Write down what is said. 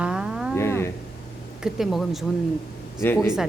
예, 예. 그때 먹으면 좋은 예, 고기살.